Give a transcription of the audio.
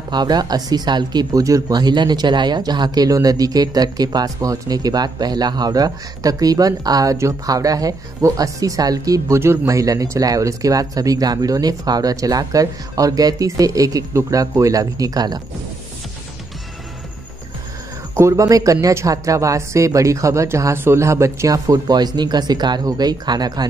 फावड़ा 80 साल की बुजुर्ग महिला ने चलाया, जहां केलो नदी के तट के पास पहुंचने के बाद पहला हावड़ा तकरीबन जो फावड़ा है वो 80 साल की बुजुर्ग महिला ने चलाया और इसके बाद सभी ग्रामीणों ने फावड़ा चलाकर और गैती से एक एक टुकड़ा कोयला भी निकाला। कोरबा में कन्या छात्रावास से बड़ी खबर, जहां 16 बच्चियां फूड पॉइजनिंग का शिकार हो गई। खाना खाने।